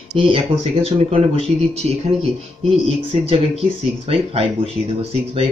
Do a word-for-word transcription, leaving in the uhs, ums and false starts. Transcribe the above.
এই এখন সেকেন্ড সমীকরণে বসিয়ে দিচ্ছি। এখানে কি এই এক্স এর জায়গায় কি six by five বসিয়ে দেবো, সিক্স বাই।